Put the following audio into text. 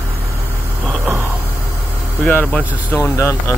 We got a bunch of stone done on